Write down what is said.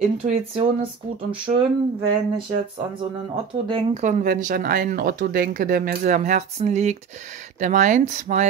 Intuition ist gut und schön, wenn ich jetzt an so einen Otto denke und wenn ich an einen Otto denke, der mir sehr am Herzen liegt, der meint,